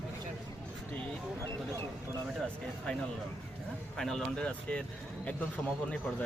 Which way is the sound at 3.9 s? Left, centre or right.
Centre.